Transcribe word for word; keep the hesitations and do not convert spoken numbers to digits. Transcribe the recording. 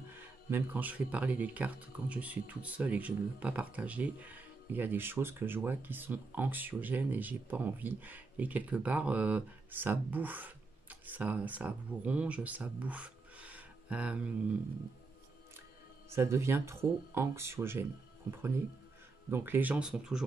Même quand je fais parler les cartes, quand je suis toute seule et que je ne veux pas partager, il y a des choses que je vois qui sont anxiogènes et j'ai pas envie. Et quelque part, euh, ça bouffe, ça, ça vous ronge, ça bouffe. Euh, ça devient trop anxiogène, comprenez? Donc les gens sont toujours